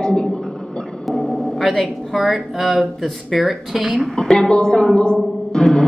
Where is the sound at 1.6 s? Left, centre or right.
Centre.